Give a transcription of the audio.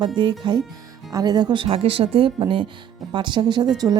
দিয়েই খাই। আর এ দেখো শাকের সাথে মানে পাট শাকের সাথে চলে।